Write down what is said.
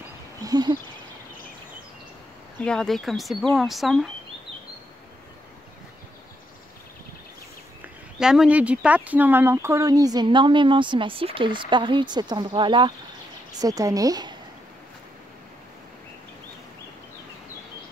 Regardez comme c'est beau ensemble. La monnaie du pape qui normalement colonise énormément ce massif, qui a disparu de cet endroit-là cette année.